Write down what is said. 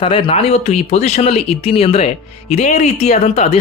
ನಾನಿವತ್ತು ಈ ಪೊಸಿಷನ್ ಅಲ್ಲಿ ಇದ್ದೀನಿ ಅಂದ್ರೆ ಇದೇ ರೀತಿಯಾದಂಥ.